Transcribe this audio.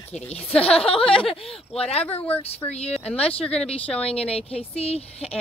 Kitty. So whatever works for you, unless you're going to be showing in AKC.